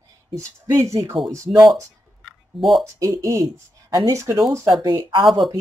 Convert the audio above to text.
It's physical. It's not what it is. And this could also be other people.